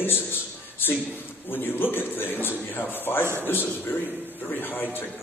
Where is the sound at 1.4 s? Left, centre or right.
Left.